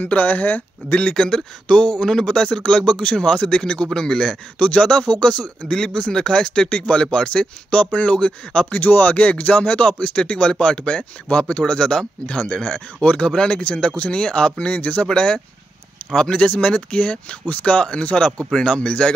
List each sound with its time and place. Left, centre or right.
0.0 s speech: left
1.1 s speech: left
5.7 s speech: left
7.8 s speech: left
8.7 s speech: left
9.1 s speech: left
9.4 s speech: left
12.6 s speech: left
13.3 s speech: left
18.1 s speech: left
18.6 s speech: left